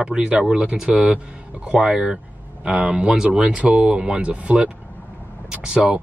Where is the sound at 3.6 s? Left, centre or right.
Right.